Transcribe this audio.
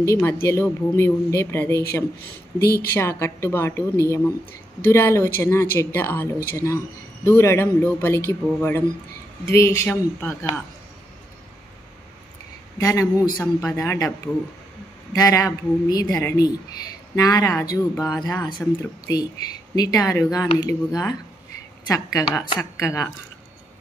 మధ్యలో భూమి ఉండే ప్రదేశం. దీక్ష కట్టుబాటు, నియమం. దురాలోచన చెడ్డ ఆలోచన. దూరడం లోపలికి పోవడం. ద్వేషం పగ. ధనము సంపద, డబ్బు. ధర భూమి, ధరణి. నారాజు బాధ, అసంతృప్తి. నిటారుగా నిలువుగా, చక్కగా సక్కగా.